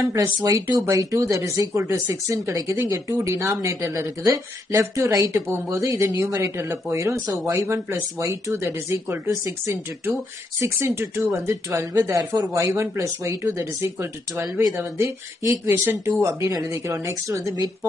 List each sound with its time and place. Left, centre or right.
0.4 s speech: right
12.2 s speech: right
12.5 s speech: right